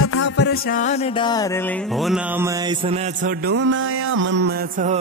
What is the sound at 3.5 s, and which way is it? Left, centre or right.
Music, right.